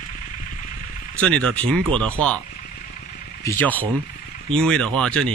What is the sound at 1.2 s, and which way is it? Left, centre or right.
Speech, centre.